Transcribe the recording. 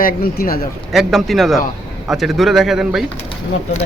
একদম 3000। একদম 3000। হ্যাঁ। আচ্ছা, এটা দূরে দেখা দেন ভাই। নটটা।